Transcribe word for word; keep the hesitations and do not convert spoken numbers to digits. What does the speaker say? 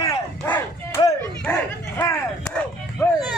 Hey, hey, hey, hey.